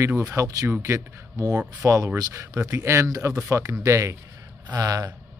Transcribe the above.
To have helped you get more followers, but at the end of the fucking day,